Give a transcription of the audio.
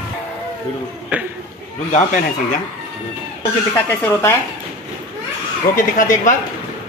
रुक जाओ, पहले संग जा। रोके दिखा कैसे रोता है, रोके दिखा दे एक बार।